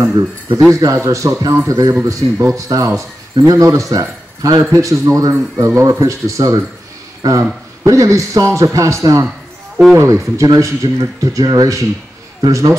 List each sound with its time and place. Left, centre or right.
0.0 s speech: right
5.3 s speech: right